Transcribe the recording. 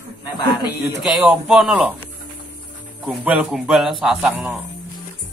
Nek pari. Ya dikai opo no lho. Gombal-gombal sasangno.